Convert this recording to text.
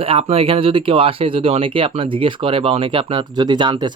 আপনার এখানে যদি কেউ আসে, যদি অনেকে আপনার জিজ্ঞেস করে বা অনেকে আপনার যদি জানতে।